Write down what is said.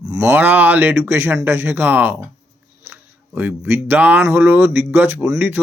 মরাল এডুকেশনটা শেখাও। ওই বিদ্বান হলো, দিগ্গজ পণ্ডিত।